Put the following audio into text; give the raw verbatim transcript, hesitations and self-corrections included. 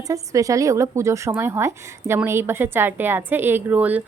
আছে, স্পেশালি ওগুলো পুজোর সময় হয়। যেমন এই পাশে চার্টে আছে এগ রোল।